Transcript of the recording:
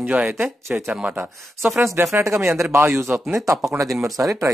Enjoy అయితే చేయొచ్చు అనమాట. So friends, definite గా మీ అందరికి బాగా యూజ్ అవుతుంది. తప్పకుండా దీన్ని మీరు ట్రై.